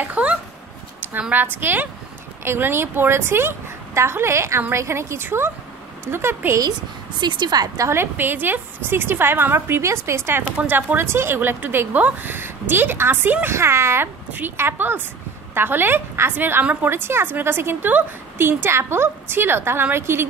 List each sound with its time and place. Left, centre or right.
0.0 s a sound: centre
1.3 s a woman's voice: right
7.2 s speech: right
7.9 s a woman's voice: right
10.6 s a woman's voice: right
11.1 s a woman's voice: right
14.3 s a woman's voice: right